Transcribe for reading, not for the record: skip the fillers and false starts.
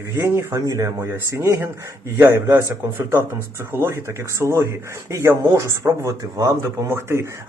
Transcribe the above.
Євгеній, фамілія моя Сінєгін, і я являюся консультантом з психології та кексології, і я можу спробувати вам допомогти.